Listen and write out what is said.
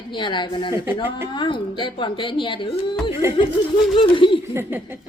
เฮียอะไรปานนั้นล่ะพี่น้องใจป้อมใจเฮียเด้อ